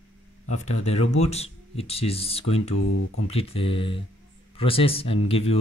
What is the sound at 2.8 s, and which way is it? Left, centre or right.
Music, left.